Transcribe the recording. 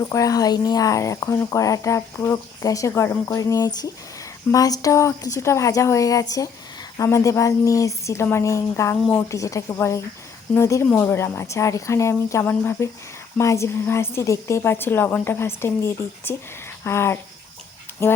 করা হয়নি। আর এখন কড়াটা পুরো গ্যাসে গরম করে নিয়েছি। মাছটাও কিছুটা ভাজা হয়ে গেছে। আমাদের মাছ নিয়ে এসেছিলো, মানে গাং মৌটি যেটাকে বলে, নদীর মৌরলা মাছ। আর এখানে আমি কেমনভাবে মাছ ভাজছি দেখতেই পাচ্ছি, লবণটা ফার্স্ট টাইম দিয়ে দিচ্ছি। আর এবার।